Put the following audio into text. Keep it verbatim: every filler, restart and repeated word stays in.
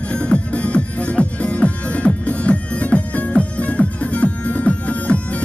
(no speech)